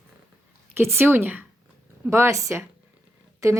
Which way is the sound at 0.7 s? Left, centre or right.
Right.